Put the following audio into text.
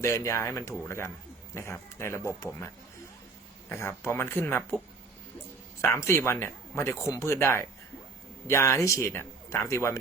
เดินยาให้มันถูกแล้วกันนะครับ ในระบบผมอะนะครับพอมันขึ้นมาปุ๊บ3-4 วันเนี่ย มันจะคุมพืชได้ ยาที่ฉีดเนี่ย3-4 วัน